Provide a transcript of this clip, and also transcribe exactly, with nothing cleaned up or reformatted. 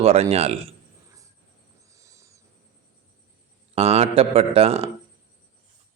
പറഞ്ഞാൽ ആട്ടപ്പെട്ട.